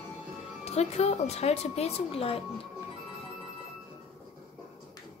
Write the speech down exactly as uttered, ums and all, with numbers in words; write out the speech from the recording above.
Drücke und halte B zum Gleiten.